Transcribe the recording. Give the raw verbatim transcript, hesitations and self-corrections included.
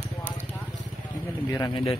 Ini lebih ramai dari